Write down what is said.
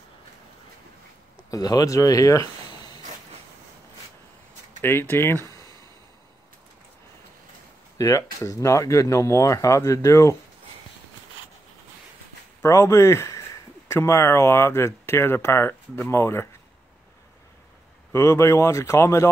The hood's right here. 18. Yep, it's not good no more. How to do? Probably tomorrow I'll have to tear apart the motor. Whoever wants to comment